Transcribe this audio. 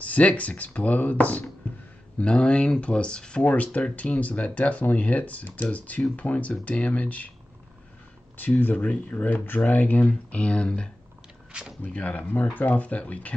6 explodes. 9 plus 4 is 13, so that definitely hits. It does 2 points of damage to the red dragon, and we got to mark off that we